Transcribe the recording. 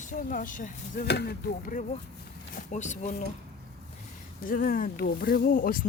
Все наше зелене добриво. Ось воно. Зелене добриво. Ось.